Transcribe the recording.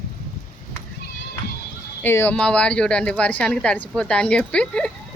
ఇదిగో మా వాడు చూడండి, వర్షానికి తడిచిపోతా అని చెప్పి.